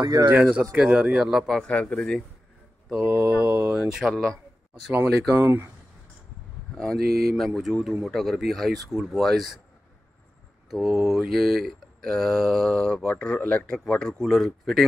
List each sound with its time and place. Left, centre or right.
0.0 s speech: right
0.3 s speech: right
1.7 s speech: centre
2.9 s speech: centre
4.1 s speech: centre
5.4 s speech: right
6.8 s mantra: centre
10.7 s mantra: centre
13.1 s speech: centre